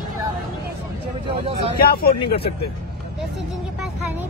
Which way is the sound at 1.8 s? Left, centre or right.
Left.